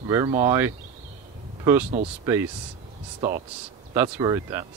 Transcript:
Where my personal space starts, that's where it ends.